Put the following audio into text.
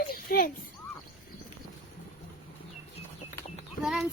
Friends.